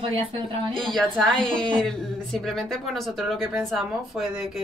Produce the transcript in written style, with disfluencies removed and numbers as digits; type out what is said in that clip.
Podía ser de otra manera. Y ya está, y simplemente pues nosotros lo que pensamos fue de que